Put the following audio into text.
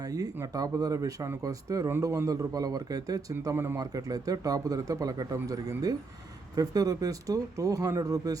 ఇంకా టాప్ ధర విషయానికి వస్తే 200 రూపాయల వరకు అయితే చింతామణి మార్కెట్లో అయితే టాప్ ధర అయితే పలకటం జరిగింది. 50 rupees to 200 rupees.